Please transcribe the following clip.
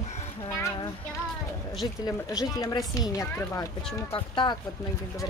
Жителям России не открывают? Почему, как так? Вот многие говорят.